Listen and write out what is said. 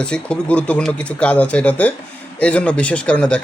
খুবই গুরুত্বপূর্ণ কিছু কাজ আছে এটাতে, এই জন্য বিশেষ কারণে।